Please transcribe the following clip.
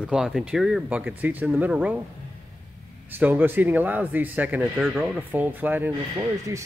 The cloth interior, bucket seats in the middle row. Stow and go seating allows the second and third row to fold flat into the floor as the